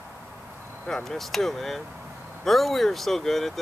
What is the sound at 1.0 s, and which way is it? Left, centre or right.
Speech, centre.